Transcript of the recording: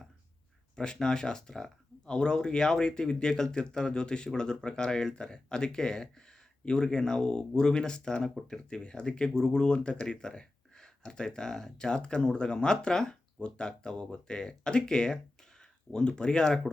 ಪ್ರಶ್ನಾಶಾಸ್ತ್ರ, ಅವರವ್ರು ಯಾವ ರೀತಿ ವಿದ್ಯೆ ಕಲ್ತಿರ್ತಾರೆ ಜ್ಯೋತಿಷಿಗಳು ಅದ್ರ ಪ್ರಕಾರ ಹೇಳ್ತಾರೆ. ಅದಕ್ಕೆ ಇವ್ರಿಗೆ ನಾವು ಗುರುವಿನ ಸ್ಥಾನ ಕೊಟ್ಟಿರ್ತೀವಿ, ಅದಕ್ಕೆ ಗುರುಗಳು ಅಂತ ಕರೀತಾರೆ. ಅರ್ಥ ಆಯ್ತಾ? ಜಾತಕ ನೋಡಿದಾಗ ಮಾತ್ರ ಗೊತ್ತಾಗ್ತಾ ಹೋಗುತ್ತೆ. ಅದಕ್ಕೆ ಒಂದು ಪರಿಹಾರ ಕೊಡ.